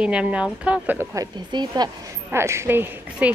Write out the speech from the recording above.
B&M now. The carpet looked quite busy, but actually, see.